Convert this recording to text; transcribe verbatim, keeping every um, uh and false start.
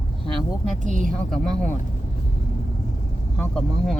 ห้าหกนาทีเฮาก็มาฮอด เฮาก็มาฮอด.